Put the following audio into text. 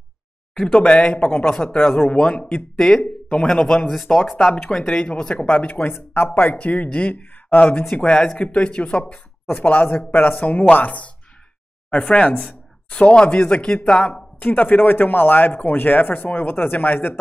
CryptoBR para comprar sua Trezor One e T. Estamos renovando os estoques, tá? Bitcoin Trade para você comprar bitcoins a partir de R$ 25. CryptoSteel, suas palavras, recuperação no aço. My friends, só um aviso aqui, tá? Quinta-feira vai ter uma live com o Jefferson, eu vou trazer mais detalhes.